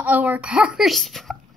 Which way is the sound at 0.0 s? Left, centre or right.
Centre.